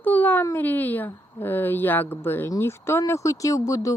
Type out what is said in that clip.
Була мрія, якби ніхто не хотів будувати.